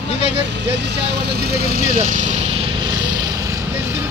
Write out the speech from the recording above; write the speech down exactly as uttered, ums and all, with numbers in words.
दिल्या घरी, ज्या दिवशी आई वडिलांनी दिल्या घरी गेलं. त्यांनी.